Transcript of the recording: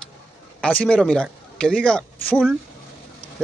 Así mero, mira, que diga full.